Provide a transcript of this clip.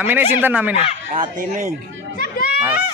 Namine sinten namine? Katimin. Mas.